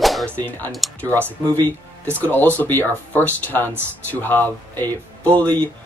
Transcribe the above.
Ever seen a Jurassic movie. This could also be our first chance to have a fully